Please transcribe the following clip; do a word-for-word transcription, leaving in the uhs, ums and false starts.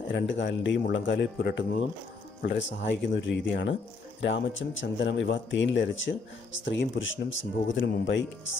രണ്ട് കാലിൻ്റെയും ഉള്ളംകാലിൽ പുരട്ടുന്നതും വളരെ സഹായിക്കുന്ന ഒരു രീതിയാണ്. രാമച്ചം, ചന്ദനം ഇവ തേനിലരച്ച് സ്ത്രീയും പുരുഷനും സംഭോഗത്തിനു മുമ്പായി.